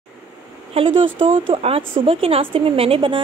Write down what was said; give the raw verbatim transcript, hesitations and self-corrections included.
Hello दोस्तों, तो आज सुबह के नाश्ते में मैंने बनाया।